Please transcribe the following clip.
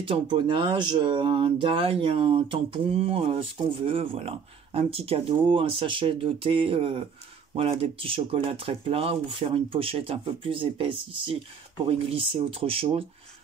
Tamponnage, un die, un tampon, ce qu'on veut, voilà. Un petit cadeau, un sachet de thé, voilà, des petits chocolats très plats, ou faire une pochette un peu plus épaisse ici pour y glisser autre chose.